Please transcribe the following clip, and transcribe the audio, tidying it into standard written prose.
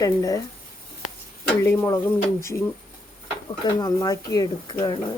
ഉണ്ട്. ഉള്ളി മുളകും ഇഞ്ചിയും ഒക്കെ നന്നാക്കി എടുക്കുകയാണ്.